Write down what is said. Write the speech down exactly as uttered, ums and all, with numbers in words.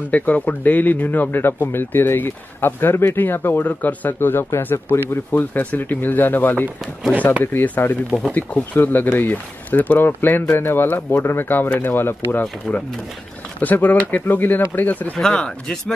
Contact करो, आपको daily new new update आपको मिलती रहेगी। आप घर बैठे यहाँ पे ऑर्डर कर सकते हो, जो आपको यहाँ से पूरी पूरी फुल फैसिलिटी मिल जाने वाली। और जैसे आप देख रही है, साड़ी भी बहुत ही खूबसूरत लग रही है, जैसे पूरा पूरा प्लेन रहने वाला, बॉर्डर में काम रहने वाला पूरा का पूरा। तो सर पूरा पूरा कैटलॉग ही लेना पड़ेगा सर इसमें? हाँ, जिसमें।